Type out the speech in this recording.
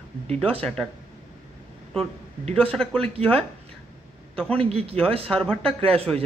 DDoS attack. তো deeds attack করলে কী হয়, তখনই গিয়ে কী হয়, সার্ভারটা ক্র্যাশ হয়ে যায়।